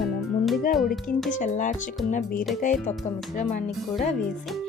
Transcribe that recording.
మనం ముందుగా ఉడికించి చల్లార్చుకున్న బీరకాయ తొక్క మిశ్రమాన్ని కూడా వేసి